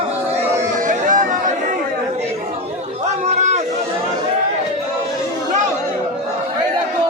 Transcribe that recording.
এই দেখো।